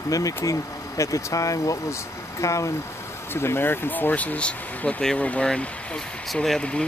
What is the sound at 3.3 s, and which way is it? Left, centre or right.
Speech, left.